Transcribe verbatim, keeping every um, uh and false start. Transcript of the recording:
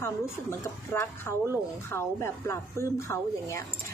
ความรู้สึกเหมือนกับรักเขาหลงเขาแบบปลาบปลื้มเขาอย่างเงี้ย